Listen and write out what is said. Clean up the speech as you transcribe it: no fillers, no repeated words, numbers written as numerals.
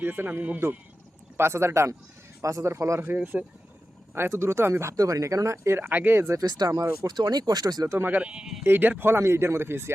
দিয়েছেন, আমি মুগ্ধ। 5000 ডান, 5000 ফলোয়ার হয়ে গেছে। এত দ্রুত আমি ভাবতেও পারি না, কেননা এর আগে যে পেজটা আমার করতে অনেক কষ্ট হয়েছিল, তো মাগার এইটার ফল আমি এইটার মধ্যে পেয়েছি।